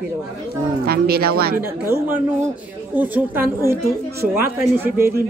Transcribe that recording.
Tambilawan. Pinakaluma nu Sultan Utu su wata nin si Baby.